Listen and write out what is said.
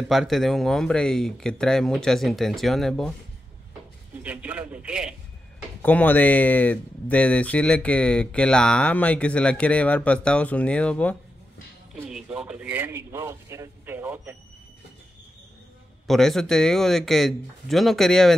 Parte de un hombre y que trae muchas intenciones, vos. ¿Intenciones de qué? Como de decirle que la ama y que se la quiere llevar para Estados Unidos, vos. Y yo que si mis huevos, si quieres cerote. Por eso te digo de que yo no quería venir.